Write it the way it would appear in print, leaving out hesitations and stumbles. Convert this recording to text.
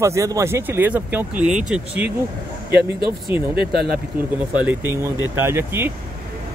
Fazendo uma gentileza, porque é um cliente antigo e amigo da oficina. Um detalhe na pintura, como eu falei, tem um detalhe aqui.